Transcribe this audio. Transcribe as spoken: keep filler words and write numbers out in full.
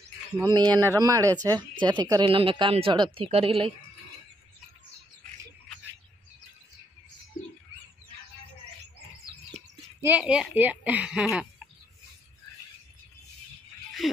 Mummy એને રમાડે છે, જેથી કરીને અમે કામ ઝડપથી કરી લઈ. એ એ એ.